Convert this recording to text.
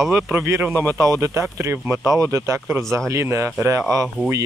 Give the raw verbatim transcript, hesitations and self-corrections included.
Але провірив на металодетекторі, металодетектор взагалі не реагує.